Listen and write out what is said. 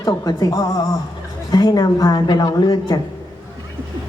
จบก่อนสิ อ๋อ ให้นำพานไปลองเลือดจาก